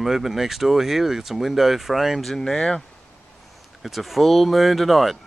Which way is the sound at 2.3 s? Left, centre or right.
Centre.